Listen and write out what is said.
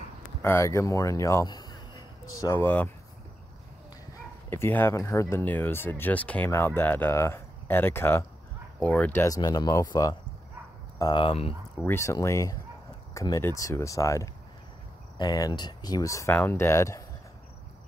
All right, good morning, y'all. So, if you haven't heard the news, it just came out that Etika, or Desmond Amofa, recently committed suicide, and he was found dead.